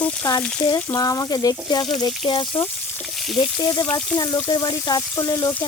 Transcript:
খুব কাঁদছে, মা আমাকে দেখতে আসো দেখতে আসো। দেখতে যেতে পারছি না, লোকের বাড়ি কাজ করলে লোকে।